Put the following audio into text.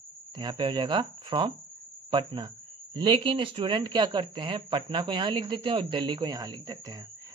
तो यहाँ पे हो जाएगा फ्रॉम पटना। लेकिन स्टूडेंट क्या करते हैं, पटना को यहाँ लिख देते हैं और दिल्ली को यहाँ लिख देते हैं।